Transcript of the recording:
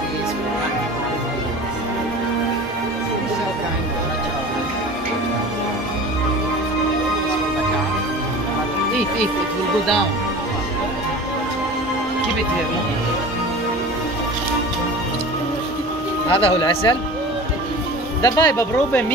Special kind of natural honey. This for the car. Eat, eat, it will go down. Keep it here. هذا هو العسل. Давай попробуем.